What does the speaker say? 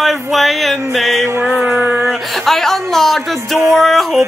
Driveway and they were. I unlocked the door,